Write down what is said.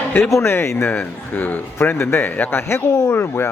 일본에 있는 그 브랜드인데 약간 해골 모양.